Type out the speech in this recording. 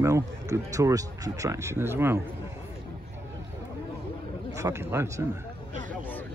Mill, good tourist attraction as well. Fucking loads, isn't there?